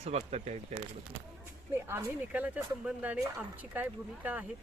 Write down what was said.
कसं बघतात त्याकडे? नाही, आम्ही निकालाच्या संबंधाने आमची काय भूमिका आहे.